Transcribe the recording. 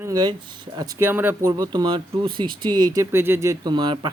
Guys, আজকে আমরা পড়বো তোমার 268-এর পেজে যে তোমার।